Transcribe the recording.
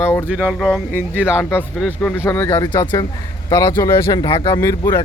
Original রং, engine untouch, fresh কন্ডিশনের গাড়ি চাচ্ছেন, তারা চলে আসেন ঢাকা মিরপুর।